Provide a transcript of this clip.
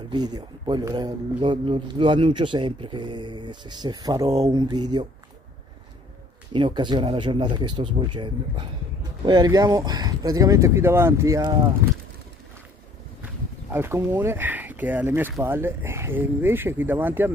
Il video, poi lo annuncio sempre che se farò un video in occasione alla giornata che sto svolgendo. Poi arriviamo praticamente qui davanti al comune che è alle mie spalle, e invece qui davanti a